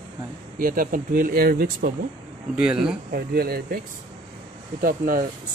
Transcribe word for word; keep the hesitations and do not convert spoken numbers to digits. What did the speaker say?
হয়। ইয়াতে আপোনাৰ dual air bags পাব। ডুৱেল না? হয়, dual air bags. এইটো আপোনাৰ।